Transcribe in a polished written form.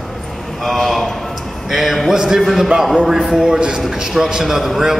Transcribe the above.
And what's different about rotary forge is the construction of the rim.